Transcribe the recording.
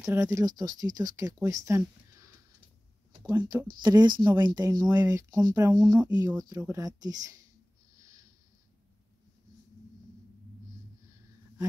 Gratis los tostitos que cuestan, ¿cuánto? $3.99. Compra uno y otro gratis.